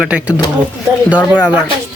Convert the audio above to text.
একটু ধোবো, ধোয়ার পর আবার।